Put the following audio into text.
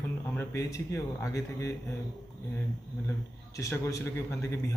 এখন আমরা পেয়েছি কি ও আগে থেকে মতলব চেষ্টা করেছিল কি ওখান থেকে।